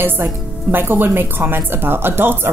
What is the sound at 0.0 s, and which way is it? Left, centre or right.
Speech, right.